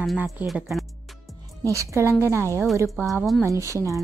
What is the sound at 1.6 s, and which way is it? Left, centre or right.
A woman's voice, right.